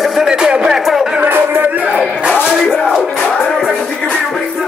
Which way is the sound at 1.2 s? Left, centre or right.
Right.